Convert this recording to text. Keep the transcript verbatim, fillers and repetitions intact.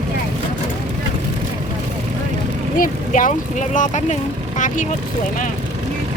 นี่เดี๋ยวรอแป๊บหนึ่งปลาพี่เขาสวยมาก